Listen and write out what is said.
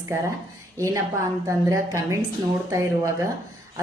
ನಮಸ್ಕಾರ. ಏನಪ್ಪಾ ಅಂತಂದ್ರೆ, ಕಮೆಂಟ್ಸ್ ನೋಡ್ತಾ ಇರುವಾಗ.